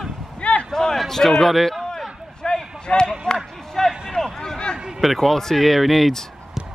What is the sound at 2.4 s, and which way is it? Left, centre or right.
Basketball bounce, centre.